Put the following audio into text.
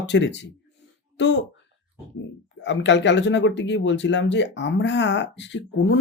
ছেড়েছি। তো আমি কালকে আলোচনা করতে গিয়ে বলছিলাম যে আমরা সে কোনো।